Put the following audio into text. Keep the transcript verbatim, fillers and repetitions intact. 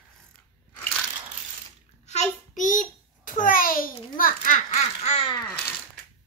High speed train. Ah, ah, ah.